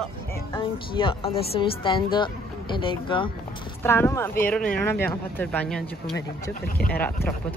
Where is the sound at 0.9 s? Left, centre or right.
Centre.